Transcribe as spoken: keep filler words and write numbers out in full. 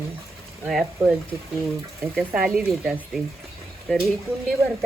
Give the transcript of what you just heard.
Apple, चिकू याच्या साली देत असते. तर ही कुंडी भरता.